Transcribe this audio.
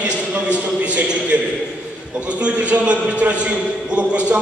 Становить 154. Обласною державною адміністрацією було поставлено.